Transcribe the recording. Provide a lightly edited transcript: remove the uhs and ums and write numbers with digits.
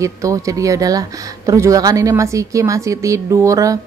Gitu. Jadi ya udahlah. Terus juga kan ini Mas Iki masih tidur.